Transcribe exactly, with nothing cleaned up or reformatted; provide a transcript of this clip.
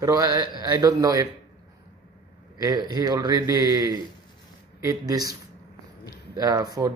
Pero I, I don't know if he, he already eat this uh, food.